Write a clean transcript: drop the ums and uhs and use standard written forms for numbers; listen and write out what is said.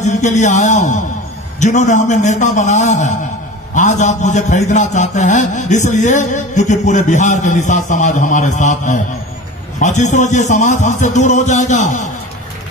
जिनके लिए आया हूं, जिन्होंने हमें नेता बनाया है, आज आप मुझे खरीदना चाहते हैं, इसलिए क्योंकि पूरे बिहार के निषाद समाज हमारे साथ है। और जिस रोज ये समाज हमसे दूर हो जाएगा।